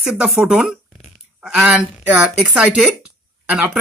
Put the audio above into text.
Accept the photon and excited, and after